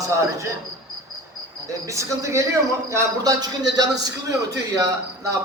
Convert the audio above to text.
Harici. Bir sıkıntı geliyor mu? Yani buradan çıkınca canın sıkılıyor mu? Tüh ya ne.